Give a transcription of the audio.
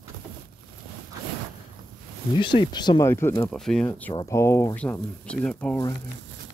You see somebody putting up a fence or a pole or something. See that pole right there?